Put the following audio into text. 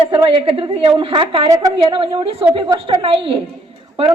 सर्व एकत्रित येऊन हा कार्यक्रम घेणं म्हणजे एवढी सोपी गोष्ट नाहीये. परंतु.